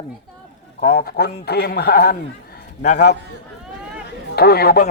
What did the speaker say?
ขอบคุณทีมงานนะครับ ผู้อยู่เบื้อง